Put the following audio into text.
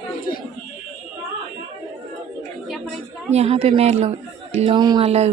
यहाँ पे मैं लॉन्ग वाला।